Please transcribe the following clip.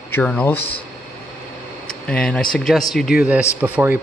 journals. And I suggest you do this before you